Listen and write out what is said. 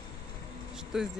Что здесь?